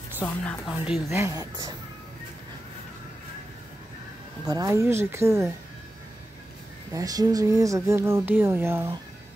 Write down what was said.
So I'm not gonna do that. But I usually could. That usually is a good little deal, y'all.